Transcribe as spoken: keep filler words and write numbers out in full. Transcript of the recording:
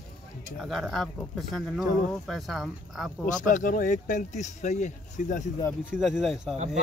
अगर आपको पसंद न हो, पैसा हम आपको वापस। उसका करो एक पैंतीस, सही है, सीधा सीधा, अभी सीधा सीधा हिसाब है।